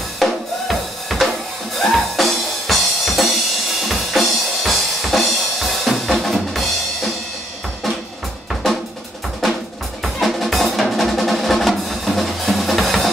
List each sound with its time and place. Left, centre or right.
0.2 s drum: centre
1.8 s music: centre
3.9 s drum kit: centre
10.0 s drum: centre